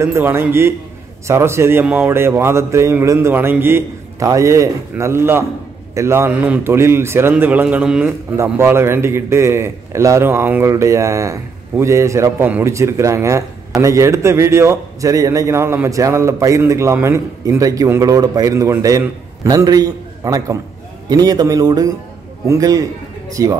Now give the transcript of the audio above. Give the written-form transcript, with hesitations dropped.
விழுந்து வணங்கி, சரஸ்வதி அம்மாவுடைய பாதத்தையும் விழுந்து வணங்கி, தாயே நல்லா எல்லாம் இன்னும் தொழில் சிறந்து விளங்கணும்னு அந்த அம்பாளை வேண்டிக்கிட்டு எல்லாரும் அவங்களுடைய பூஜையை சிறப்பாக முடிச்சிருக்கிறாங்க. அன்னைக்கு எடுத்த வீடியோ சரி என்னைக்கு நாள் நம்ம சேனலில் பகிர்ந்துக்கலாமேன்னு இன்றைக்கு உங்களோடு பகிர்ந்து கொண்டேன். நன்றி, வணக்கம். இனிய தமிழோடு உங்கள் சிவா.